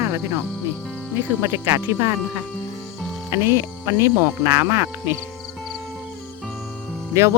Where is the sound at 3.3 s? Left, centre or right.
Right.